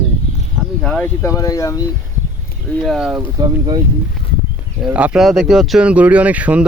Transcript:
আমি খাওয়াইছি, তারপরে আমি সোয়াবিন খাওয়াইছি। আপনারা দেখতে পাচ্ছেন গরুটি অনেক সুন্দর।